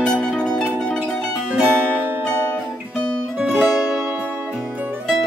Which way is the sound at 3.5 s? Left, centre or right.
Right.